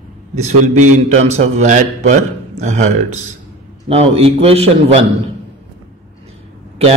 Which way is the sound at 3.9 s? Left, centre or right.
Right.